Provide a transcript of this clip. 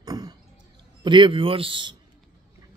प्रिय व्यूअर्स।